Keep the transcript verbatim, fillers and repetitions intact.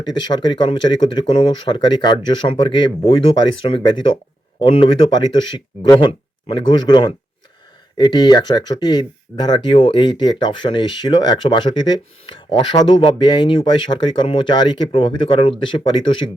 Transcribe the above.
সরকারি কর্মচারী কর্তৃক কোনো সরকারি কার্য সম্পর্কে বৈধ পারিশ্রমিক ব্যতীত অন্যবিধ পারিতোষিক গ্রহণ, মানে ঘুষ গ্রহণ, এটি একশো একষট্টি। এই ধারাটিও এইটি একটা অপশনে এসেছিল। একশো বাষট্টিতে অসাধু বা বেআইনি উপায়ে সরকারি কর্মচারীকে প্রভাবিত করার উদ্দেশ্যে পারিতোষিক।